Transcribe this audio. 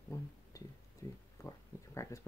1, 2, 3, 4. You can practice.